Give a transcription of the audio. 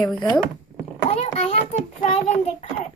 Here we go. Why do I have to drive in the cart?